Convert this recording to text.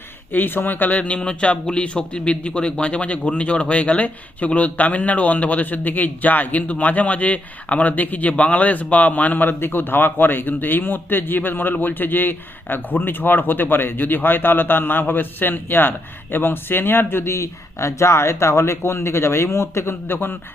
এই সময়কালের নিম্নচাপগুলি শক্তি বৃদ্ধি করে মাঝে মাঝে ঘূর্ণিঝড় হয়ে গেলে সেগুলো তামিলনাড়ু, অন্ধ্রপ্রদেশের দিকেই যায়। কিন্তু মাঝে মাঝে আমরা দেখি যে বাংলাদেশ বা মায়ানমারের দিকেও ধাওয়া করে। কিন্তু এই মুহূর্তে জিএফএস মডেল বলছে যে ঘূর্ণিঝড় হতে পারে। যদি হয় তাহলে তার নাম হবে সেনয়ার। এবং সেনিয়ার যদি যায় তাহলে কোন দিকে যাবে? এই মুহূর্তে কিন্তু দেখুন।